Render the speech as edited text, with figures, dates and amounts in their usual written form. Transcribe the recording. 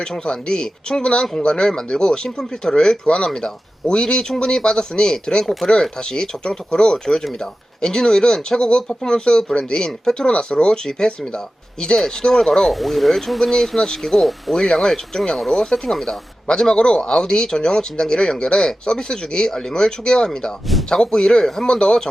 청소한 뒤 충분한 공간을 만들고 신품 필터를 교환합니다. 오일이 충분히 빠졌으니 드레인 코크를 다시 적정 토크로 조여줍니다. 엔진오일은 최고급 퍼포먼스 브랜드인 페트로나스로 주입했습니다. 이제 시동을 걸어 오일을 충분히 순환시키고 오일량을 적정량으로 세팅합니다. 마지막으로 아우디 전용 진단기를 연결해 서비스 주기 알림을 초기화합니다. 작업 부위를 한 번 더.